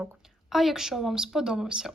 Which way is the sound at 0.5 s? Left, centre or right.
Centre.